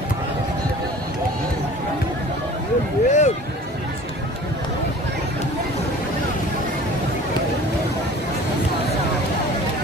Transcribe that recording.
Meu Deus!